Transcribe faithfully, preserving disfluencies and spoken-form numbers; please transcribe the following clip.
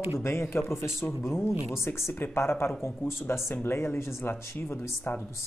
Tudo bem? Aqui é o professor Bruno, você que se prepara para o concurso da Assembleia Legislativa do Estado do